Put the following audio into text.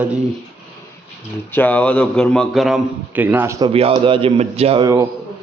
ચા આવવા દો ગરમા ગરમ, કંઈક નાસ્તો બી આવવા દો, આજે મજા આવ્યો.